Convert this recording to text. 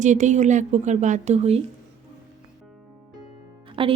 যেতেই হলো এক প্রকার বাধ্য হই। আর।